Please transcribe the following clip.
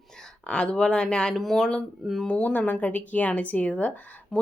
അതുപോലെ തന്നെ അനുമോളും 3 എണ്ണം കഴിക്കുകയാണ് ചെയ്തത്.